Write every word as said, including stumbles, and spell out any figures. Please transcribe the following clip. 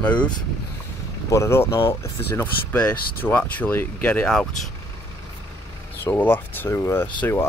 Move, but I don't know if there's enough space to actually get it out. So we'll have to uh, see what